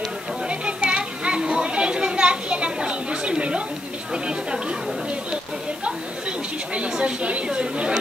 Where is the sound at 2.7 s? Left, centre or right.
Right.